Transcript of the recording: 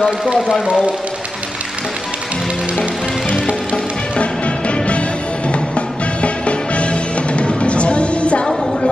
載歌載舞。春酒。